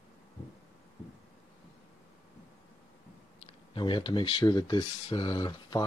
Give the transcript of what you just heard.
Now we have to make sure that this